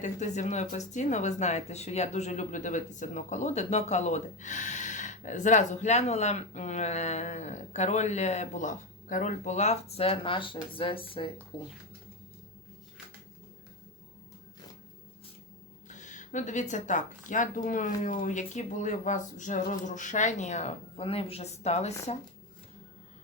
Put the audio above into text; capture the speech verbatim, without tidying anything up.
Хто зі мною постійно, ви знаєте, що я дуже люблю дивитися дно колоди. Дно колоди. Зразу глянула, е, король булав. Король булав — це наше З С У. Ну, дивіться так, я думаю, які були у вас вже розрушення, вони вже сталися.